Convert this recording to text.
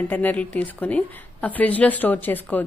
కంటైనర్లు తీసుకుని ఆ ఫ్రిడ్జ్లో స్టోర్ చేసుకోవచ్చు.